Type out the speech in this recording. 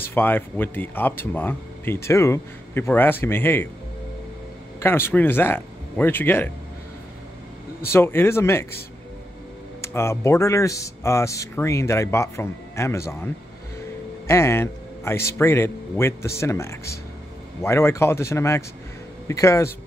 S5 with the Optoma P2, people are asking me, hey, what kind of screen is that? Where did you get it? So it is a mix. Borderless screen that I bought from Amazon, and I sprayed it with the Cinemax. Why do I call it the Cinemax? Because